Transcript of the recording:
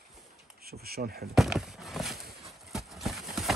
شوف شلون حلو.